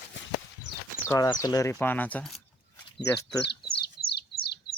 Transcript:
काळा कलर आहे पानाचा जास्त.